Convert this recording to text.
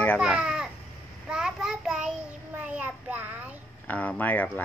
Gặp lại. Bye bye bye, mai gặp lại. Mai gặp lại.